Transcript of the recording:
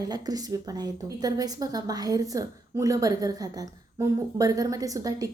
क्रिस्पीपणा येतो. इतर वेळेस बघा बाहेरचं मुलं बर्गर खातात, मग बर्गरमध्ये सुद्धा.